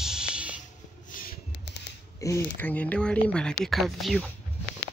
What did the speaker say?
Kangende wali mbalage ka view.